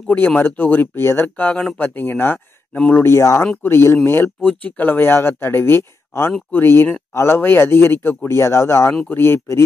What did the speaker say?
கூடிய மருத்துவ குறிப்பு எதற்காகன்னு பார்த்தீங்கன்னா, நம்மளுடைய ஆண்குறியில் மேல்பூச்சி கலவையாக தடவி ஆண்குறியின் அளவை அதிகரிக்கக்கூடிய, அதாவது ஆண்குறியை.